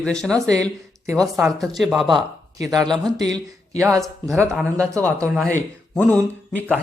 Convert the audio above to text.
Celebration असेल तेव्हा सार्थकचे बाबा केदारला म्हणतील की आज घरात आनंदाचं वातावरण आहे, म्हणून मी काही.